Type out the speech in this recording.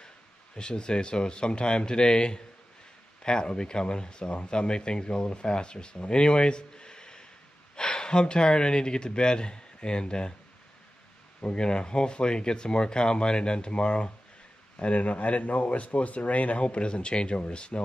I should say. So sometime today, Pat will be coming, so that'll make things go a little faster. So anyways, I'm tired. I need to get to bed, and we're gonna hopefully get some more combining done tomorrow. I didn't know it was supposed to rain. I hope it doesn't change over to snow.